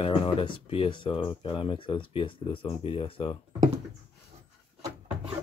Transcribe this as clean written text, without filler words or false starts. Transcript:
I run out of space, so I kinda make some space to do some videos. So.